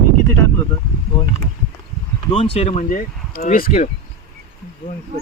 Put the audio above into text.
मी किती टाकलं होतं? 200. 2 शेर म्हणजे 20 किलो. 200.